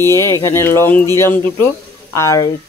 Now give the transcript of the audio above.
দিয়ে এখানে লং দিলাম দুটো, আর।